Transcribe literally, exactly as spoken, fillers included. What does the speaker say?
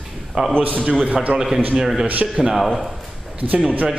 uh, was to do with hydraulic engineering of a ship canal, continual dredging.